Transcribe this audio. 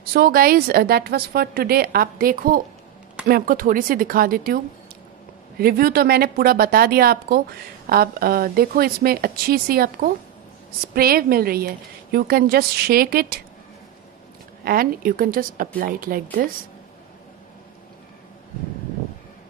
So guys, that was for today. आप देखो, मैं आपको थोड़ी सी दिखा देती हूँ। रिव्यू तो मैंने पूरा बता दिया आपको। आप देखो, इसमें अच्छी सी आपको स्प्रे मिल रही है। You can just shake it and you can just apply it like this.